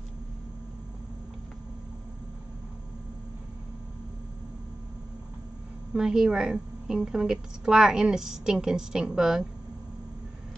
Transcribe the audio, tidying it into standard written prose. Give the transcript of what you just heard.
My hero. He can come and get this fly and the stinking stink bug.